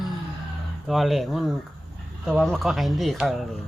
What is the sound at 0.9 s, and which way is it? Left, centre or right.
Speech, centre.